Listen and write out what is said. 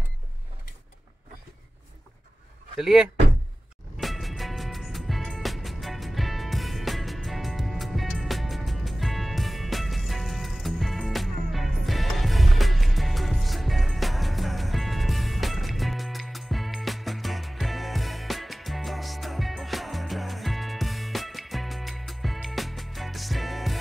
चलिए।